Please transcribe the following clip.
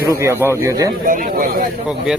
રૂપિયા ભાવ થયો છે. કોક બે.